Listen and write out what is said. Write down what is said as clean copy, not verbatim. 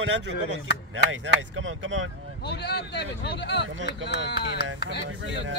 On, Andrew, come on. Nice, nice. Come on, come on. Hold it up, Devin. Hold it up. Come on, come on, Keenan. Come on, Keenan.